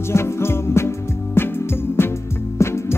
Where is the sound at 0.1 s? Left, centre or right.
Left.